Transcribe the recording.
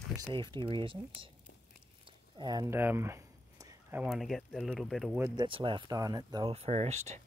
For safety reasons. And I want to get the little bit of wood that's left on it though first.